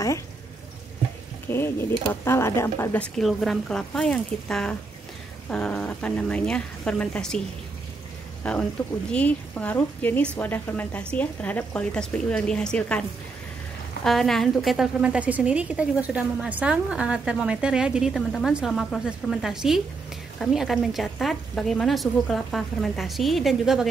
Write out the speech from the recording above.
Ya. Oke, jadi total ada 14 kg kelapa yang kita fermentasi untuk uji pengaruh jenis wadah fermentasi ya terhadap kualitas PU yang dihasilkan. Nah, untuk kettle fermentasi sendiri kita juga sudah memasang termometer ya. Jadi teman-teman, selama proses fermentasi kami akan mencatat bagaimana suhu kelapa fermentasi dan juga bagaimana